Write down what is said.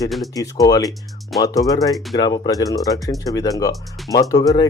చర్యలు తీసుకోవాలి. మా తొగర్రాయి గ్రామ ప్రజలను రక్షించే విధంగా మా తొగర్రాయి.